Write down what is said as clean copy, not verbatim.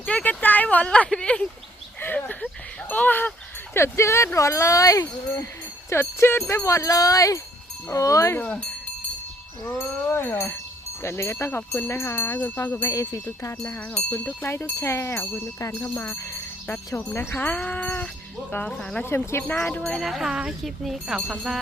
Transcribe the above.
จืดกระจายหมดเลยพี่ โอ้ สดชื่นหมดเลย สดชื่นไปหมดเลย โอ้ย โอ้ย ก่อนอื่นก็ต้องขอบคุณนะคะ คุณพ่อคุณแม่ FC ทุกท่านนะคะ ขอบคุณทุกไลค์ทุกแชร์ขอบคุณทุกการเข้ามา รับชมนะคะ ก็ฝากรับชมคลิปหน้าด้วยนะคะ คลิปนี้กล่าวคำว่า